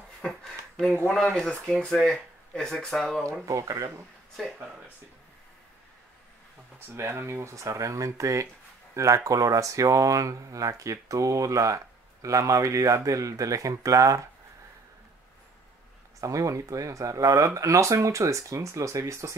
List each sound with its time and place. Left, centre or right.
0.2 s speech: centre
3.4 s speech: right
7.0 s speech: right
16.2 s speech: right